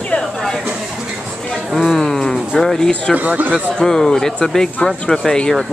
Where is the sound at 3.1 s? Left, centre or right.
Right.